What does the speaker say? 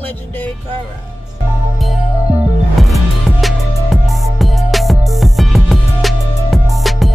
Legendary car rides.